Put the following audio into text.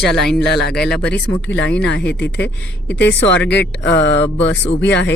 च्या लाईनला लागायला बरीच मोठी लाईन आहे तिथे. इथे स्वारगेट बस उभी आहे.